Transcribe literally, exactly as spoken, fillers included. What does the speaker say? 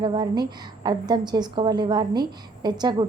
వారిని అర్థం చేసుకోవాలి. వారిని రెచ్చగొ.